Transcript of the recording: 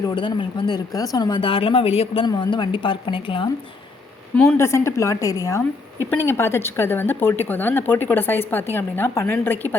Road தான் நம்மளுக்கு வந்து இருக்குது. ஸோ நம்ம தாராளமாக வெளியே கூட நம்ம வந்து வண்டி பார்க் பண்ணிக்கலாம். 3.5 send plot area. இப்போ நீங்கள் பார்த்துட்டு இருக்கிறது வந்து போர்ட்டிகோ தான். அந்த போர்ட்டிகோட சைஸ் பார்த்திங்க அப்படின்னா 12.5க்கு.